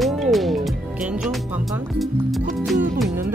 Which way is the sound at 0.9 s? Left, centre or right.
Centre.